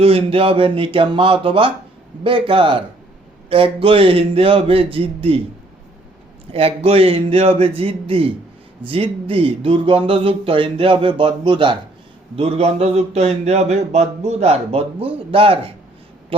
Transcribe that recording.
হিন্দি হবে নিকাম্মা অথবা বেকার। একগুঁয়ে হিন্দি হবে জিদ্দি। একগুঁয়ে হিন্দি হবে জিদ্দি। জিদ্দি। দুর্গন্ধযুক্ত হিন্দি হবে বদবুদার। দুর্গন্ধযুক্ত হিন্দি হবে বদবুদার। বদবুদার।